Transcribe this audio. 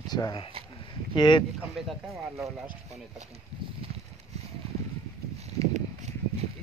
अच्छा, ये खंबे तक है, वहाँ लास्ट कोने तक है।